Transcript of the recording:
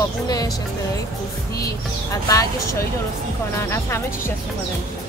صابونش، اسپری پوستی، از برگش چای درست می‌کنن، از همه چیش استفاده می‌شه.